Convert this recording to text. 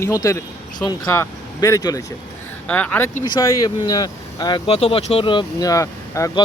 নিহতের সংখ্যা বেড়ে চলেছে। আরেকটি বিষয়, গত বছর।